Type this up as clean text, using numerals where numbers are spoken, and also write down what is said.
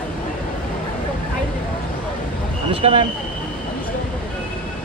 Anushka ma'am.